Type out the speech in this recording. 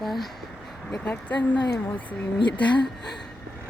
각장로의 모습입니다.